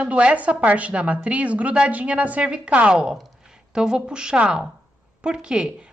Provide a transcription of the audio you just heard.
Essa parte da matriz grudadinha na cervical, ó. Então, eu vou puxar, ó. Por quê?